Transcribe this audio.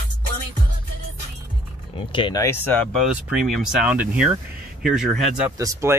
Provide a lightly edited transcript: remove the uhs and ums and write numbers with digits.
Okay, nice Bose premium sound in here. Here's your heads-up display.